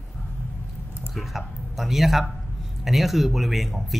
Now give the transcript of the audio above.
โอเคครับ ตอนนี้นะครับ อันนี้ก็คือบริเวณของ